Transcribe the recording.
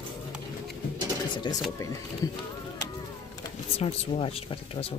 Because it is open. It's not swatched, but it was